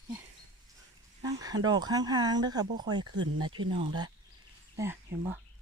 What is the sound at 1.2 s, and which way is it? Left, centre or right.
Speech, centre.